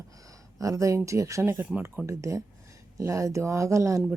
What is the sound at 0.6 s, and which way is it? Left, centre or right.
Speech, right.